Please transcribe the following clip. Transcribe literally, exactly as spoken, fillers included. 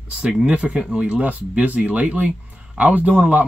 Significantly less busy lately. I was doing a lot.